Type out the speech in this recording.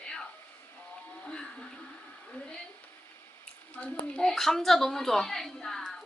감자 너무 좋아.